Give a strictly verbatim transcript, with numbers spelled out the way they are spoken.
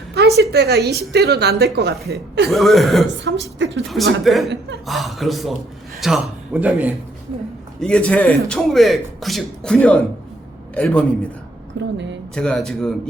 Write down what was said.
팔십 대가 이십 대로는 안 될 것 같아. 왜 왜? 삼십 대로 삼십 대? 아, 그렇소. 자, 원장님. 네. 이게 제 천구백구십구 년 앨범입니다. 그러네. 제가 지금.